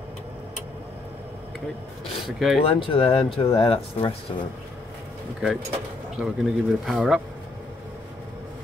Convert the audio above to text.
Okay. Okay. Well, them two there, them two there, that's the rest of them. Okay, so we're going to give it a power up.